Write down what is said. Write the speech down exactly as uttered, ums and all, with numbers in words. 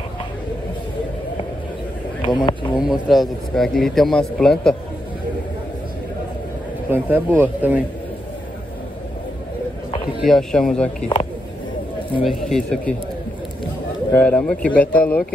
Vamos aqui, vamos mostrar os outros caras. Aqui tem umas plantas. A planta é boa também. O que que achamos aqui? Vamos ver o que que é isso aqui. Caramba, que beta louca.